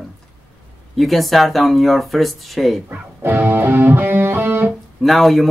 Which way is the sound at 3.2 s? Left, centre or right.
Right.